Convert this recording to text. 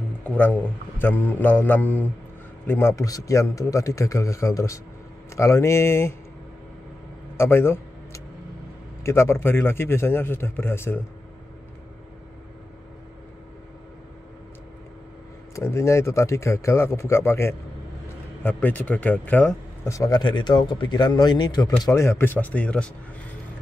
Kurang jam 06.50 sekian tuh tadi gagal-gagal terus. Kalau ini apa itu? Kita perbarui lagi biasanya sudah berhasil. Intinya itu tadi gagal, aku buka pakai HP juga gagal. Terus maka dari itu aku kepikiran, no ini 12 volt habis pasti. Terus